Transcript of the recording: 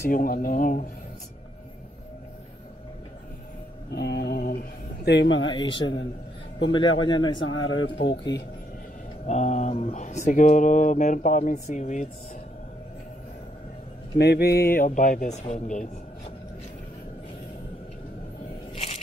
Yung ano, ito yung mga Asian. Bumili ako niya no isang araw, yung poke. Siguro meron pa kaming seaweeds. Maybe I'll buy this one, guys.